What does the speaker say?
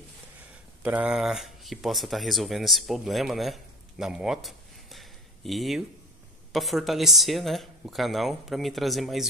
Para que possa estar resolvendo esse problema, né, na moto. E para fortalecer, né, o canal, para me trazer mais.